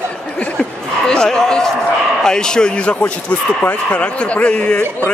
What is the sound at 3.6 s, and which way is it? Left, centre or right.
Speech, left.